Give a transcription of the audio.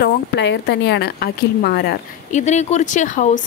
Strong player തന്നെയാണ് അഖിൽ മാരാർ. ഇതിനെക്കുറിച്ച് house.